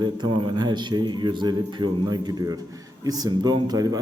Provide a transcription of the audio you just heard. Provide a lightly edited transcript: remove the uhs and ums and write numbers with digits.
Tamamen her şey düzelip yoluna giriyor. İsim, doğum tarihi.